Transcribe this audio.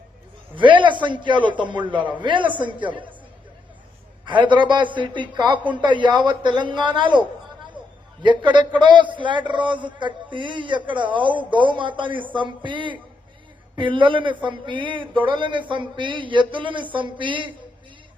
వేల సంఖ్యలో తమ్ముళ్ళారా, వేల సంఖ్యలో హైదరాబాద్ సిటీ కాకుండా యావత్ తెలంగాణలో ఎక్కడెక్కడో స్లాటర్ హౌస్ కట్టి ఎక్కడ ఆవు గౌమాతని చంపి, పిల్లలని చంపి, దొడలని చంపి, ఎద్దులని చంపి.